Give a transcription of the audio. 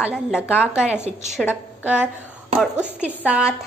लगाकर ऐसे छिड़क कर और उसके साथ।